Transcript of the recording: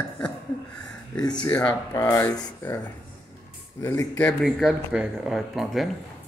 Esse rapaz, ele quer brincar, ele pega. Olha, pronto, vendo?